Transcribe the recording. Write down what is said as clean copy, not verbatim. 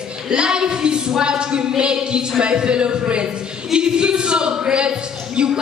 Life is what we make it, my fellow friends. If you sow grapes, you